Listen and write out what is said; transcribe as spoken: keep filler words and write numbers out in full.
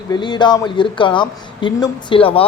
வெளியிடாமல் இருக்கலாம். இன்னும் சில.